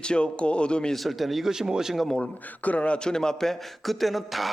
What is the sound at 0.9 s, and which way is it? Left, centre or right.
A man's voice, centre.